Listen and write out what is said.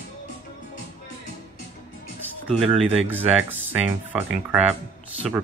It's literally the exact same fucking crap. Super